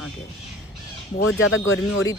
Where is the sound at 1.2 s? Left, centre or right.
Left.